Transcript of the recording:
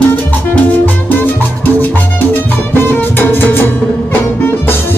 (no speech)